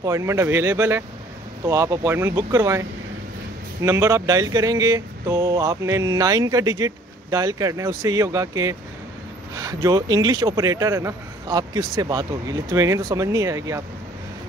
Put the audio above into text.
Appointment available है तो आप अपॉइंटमेंट बुक करवाएं। नंबर आप डायल करेंगे तो आपने 9 का डिजिट डायल करना है। उससे ये होगा कि जो इंग्लिश ऑपरेटर है ना, आपकी उससे बात होगी। लिथुआनियन तो समझ नहीं आएगी आपको।